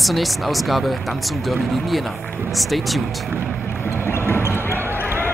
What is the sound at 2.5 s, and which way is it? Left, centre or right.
Speech, centre.